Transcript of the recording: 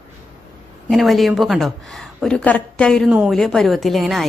ഇങ്ങനെ വലിയുമ്പോൾ കണ്ടോ, ഒരു കറക്റ്റായൊരു നൂല് പരുവത്തിൽ ഇങ്ങനെ ആയി.